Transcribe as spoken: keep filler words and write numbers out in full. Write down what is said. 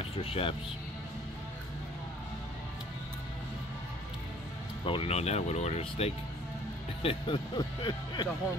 Master Chefs. If I would have known that, I would have ordered a steak. It's a whole.